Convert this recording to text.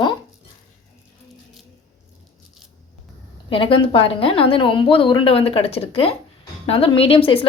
எனக்கு வந்து பாருங்கள், நான் வந்து 9 உருண்டை வந்து கிடச்சிருக்கு. நான் வந்து ஒரு மீடியம் சைஸில்.